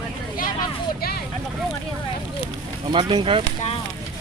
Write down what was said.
เอามัดหนึ่งครับ จ้า